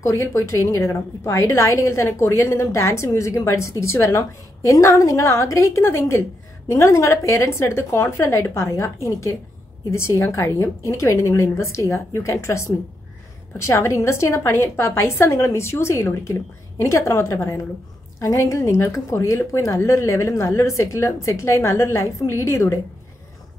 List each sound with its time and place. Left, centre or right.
0.0 s a woman's voice: left